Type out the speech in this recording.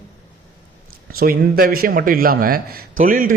so இந்த விஷயம் மட்டும் இல்லாமல் தொழில்